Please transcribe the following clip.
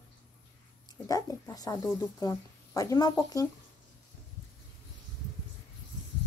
Cuidado de passar do ponto. Pode ir mais um pouquinho.